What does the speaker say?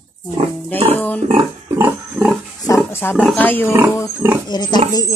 Oh, dayon saba kayo, irritable.